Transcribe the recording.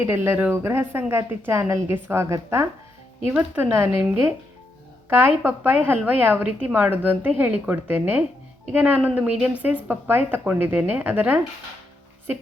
ಎಲ್ಲರೂ ಗೃಹ ಸಂಗಾತಿ ಚಾನಲ್ಗೆ ಸ್ವಾಗತ. ಇವತ್ತು ನಾನು ನಿಮಗೆ ಕಾಯಿ ಪಪ್ಪಾಯಿ ಹಲ್ವ ಯಾವ ರೀತಿ ಮಾಡೋದು ಅಂತ ಹೇಳಿಕೊಡ್ತೇನೆ. ಈಗ ನಾನೊಂದು ಮೀಡಿಯಮ್ ಸೈಜ್ ಪಪ್ಪಾಯಿ ತಗೊಂಡಿದ್ದೇನೆ. ಅದರ ಸಿಪ್ಪೆ.